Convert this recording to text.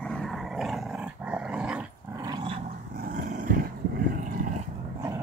(no speech)